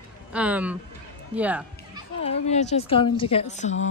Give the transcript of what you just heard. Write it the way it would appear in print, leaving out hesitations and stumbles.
Yeah. So we are just going to get some.